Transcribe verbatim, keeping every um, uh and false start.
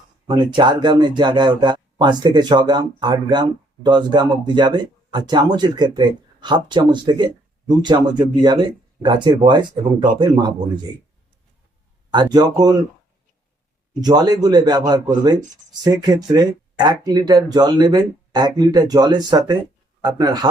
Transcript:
মানে চার গ্রামের জায়গায় ওটা পাঁচ থেকে ছ গ্রাম, আট গ্রাম, দশ গ্রাম অবধি যাবে। আর চামচের ক্ষেত্রে হাফ চামচ থেকে দু চামচ অবধি যাবে, গাছের বয়স এবং টবের মাপ অনুযায়ী। আর যখন জলে গুলে ব্যবহার করবেন, সেক্ষেত্রে এক লিটার জল নেবেন, এক লিটার জলের সাথে আপনার হাফ।